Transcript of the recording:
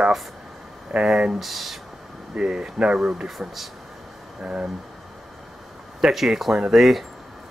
Stuff, and yeah, no real difference. That's your air cleaner there.